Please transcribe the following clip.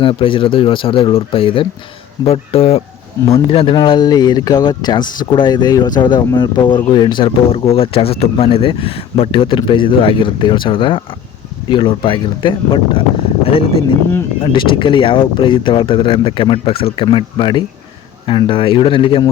Price ಇರೋದು 7700 ರೂಪಾಯಿ ಇದೆ. ಬಟ್ ಮುಂದಿನ ದಿನಗಳಲ್ಲಿ ಏರಿಕೆ ಆಗೋ ಚಾನ್ಸಸ್ ಕೂಡ ಇದೆ. 7900 ರೂಪಾಯಿವರೆಗೂ, 8000 ರೂಪಾಯಿವರೆಗೂ ಹೋಗೋ ಚಾನ್ಸಸ್ ತುಂಬಾ ಇದೆ. ಬಟ್ ಇವತ್ತಿನ ಪ್ರೈಸ್ ಇದು ಆಗಿರುತ್ತೆ, 7700 ರೂಪಾಯಿ ಆಗಿರುತ್ತೆ. ಬಟ್ ಅದೇ ರೀತಿ ನಿಮ್ಮ ಡಿಸ್ಟಿಕ್ಕಲ್ಲಿ ಯಾವ ಪ್ರೈಸ್ ತಗೊಳ್ತಾ ಇದ್ದಾರೆ ಅಂತ ಕಮೆಂಟ್ ಬಾಕ್ಸಲ್ಲಿ ಕಮೆಂಟ್ ಮಾಡಿ. ಆ್ಯಂಡ್ ಈ ವಿಡಿಯೋನ ಇಲ್ಲಿಗೆ.